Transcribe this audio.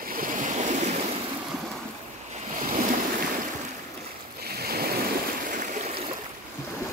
(no speech)